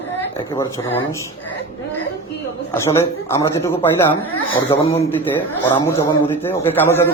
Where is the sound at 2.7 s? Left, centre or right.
Centre.